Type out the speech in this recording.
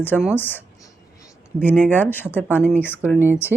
চামচ ভিনেগার সাথে পানি মিক্স করে নিয়েছি।